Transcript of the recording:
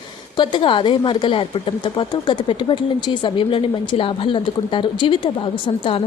కొత్తగా ఆదాయ మార్గాలు ఏర్పడటంతో పాటు గత పెట్టుబడుల నుంచి ఈ సమయంలోనే మంచి లాభాలను అందుకుంటారు. జీవిత భాగస్వామితో.